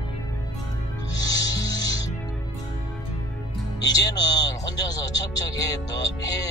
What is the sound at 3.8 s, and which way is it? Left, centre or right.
Speech, centre.